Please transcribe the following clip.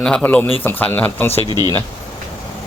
นะครับพัดลมนี่สำคัญนะครับ ต้องเช็คดีๆนะ